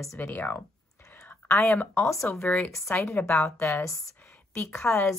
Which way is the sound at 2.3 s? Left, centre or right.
Left.